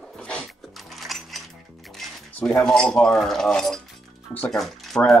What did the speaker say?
So we have all of our, looks like our brass.